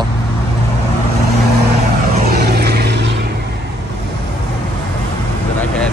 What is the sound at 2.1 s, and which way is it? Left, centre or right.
Vehicle, right.